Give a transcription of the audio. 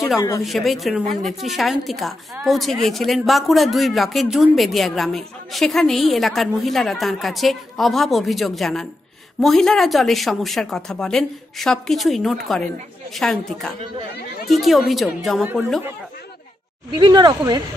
অঙ্গ হিসেবে তৃণমূল নেত্রী সায়ন্তিকা পৌঁছে গিয়েছিলেন বাঁকুড়া 2 ব্লকের জুনবেদিয়া গ্রামে। সেখানেই এলাকার মহিলারা তার কাছে অভাব অভিযোগ জানান। মহিলারা জলের সমস্যার কথা বলেন, সবকিছুই নোট করেন সায়ন্তিকা। কি কি অভিযোগ জমা পড়ল? বিভিন্ন রকমের।